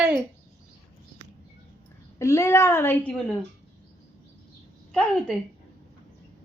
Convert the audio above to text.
लय लाळाला येते म्हण. काय होतंय?